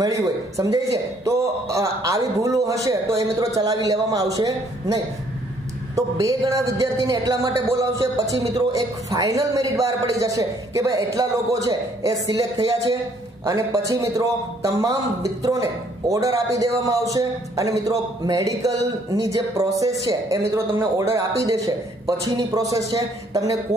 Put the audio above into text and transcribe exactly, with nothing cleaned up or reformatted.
મળી હોય, સમજાય છે? તો આવી ભૂલો હશે તો એ મિત્રો ચલાવી લેવામાં આવશે નહીં. તો બે ગણા વિદ્યાર્થીને એટલા માટે બોલાવશે. પછી મિત્રો એક ફાઇનલ મેરિટ બહાર પડી જશે કે ભાઈ એટલા લોકો છે એ સિલેક્ટ થયા છે, અને પછી મિત્રો તમામ મિત્રોને ઓર્ડર આપી દેવામાં આવશે. અને મિત્રો મેડિકલની જે પ્રોસેસ છે એ મિત્રો તમને ઓર્ડર આપી દેશે, પછીની પ્રોસેસ છે તમને.